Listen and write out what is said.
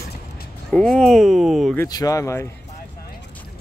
Ooh, good try, mate.